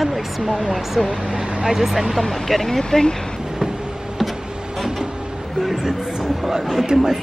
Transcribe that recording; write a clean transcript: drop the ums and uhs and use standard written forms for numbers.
Like small ones, so I just ended up not getting anything. Guys, it's so hot. Look at my